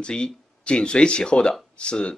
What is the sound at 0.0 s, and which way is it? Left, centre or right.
Speech, centre.